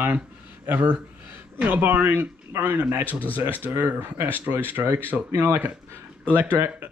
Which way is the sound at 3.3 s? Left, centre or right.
Right.